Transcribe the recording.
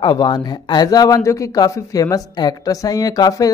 अवान है। आयज़ा अवान जो कि काफ़ी फेमस एक्ट्रेस हैं, ये काफ़ी।